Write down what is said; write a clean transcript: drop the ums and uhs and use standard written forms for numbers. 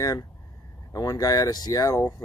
And one guy out of Seattle.